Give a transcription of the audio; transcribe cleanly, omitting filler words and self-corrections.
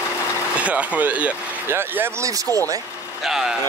Ja, maar jij hebt het liefst schoon, hè? Ja.